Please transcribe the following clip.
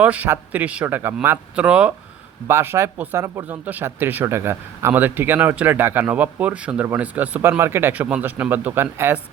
3700 টাকা, মাত্র বাসায় পৌঁছানো পর্যন্ত 3700 টাকা। আমাদের ঠিকানা হচ্ছিল Dhaka Nawabpur, Sundarban square super market, 150 নম্বর দোকান, এস।